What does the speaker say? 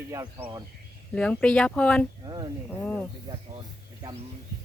ยาธร เหลืองปริยาพร เออนี่ โอ้ ปริยาธรประจำ